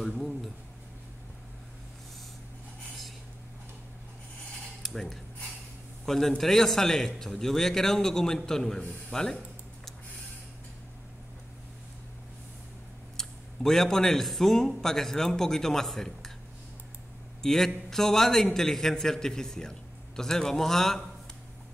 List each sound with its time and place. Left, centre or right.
0.0 s a sound: centre
4.8 s a man's voice: centre
13.2 s a man's voice: centre
17.4 s a man's voice: centre